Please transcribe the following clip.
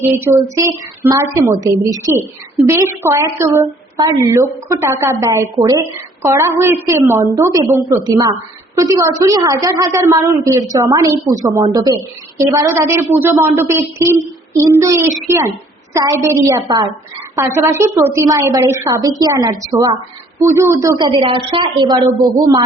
চলছে মাঝে মধ্যে বৃষ্টি। বেশ কয়েকবার লক্ষ টাকা ব্যয় করে করা হয়েছে মণ্ডপ এবং প্রতিমা। প্রতি বছরই হাজার হাজার মানুষ ভিড় জমান এই পুজো মণ্ডপে। এবারও তাদের পুজো মণ্ডপের theme Indo Asian Siberia park. পাশাপাশি প্রতিমা এবারে সাবেকিয়ানার ছোঁয়া। পুজো উদ্যোক্তাদের আশা, এবারও বহু।